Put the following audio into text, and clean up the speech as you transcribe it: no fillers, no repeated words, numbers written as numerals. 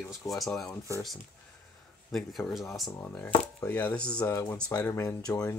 It was cool. I saw that one first, and I think the cover is awesome on there. But yeah, this is when Spider-Man joined.